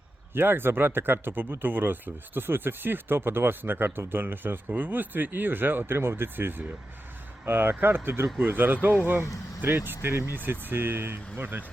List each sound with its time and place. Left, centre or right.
0.3 s speech: right
8.4 s speech: right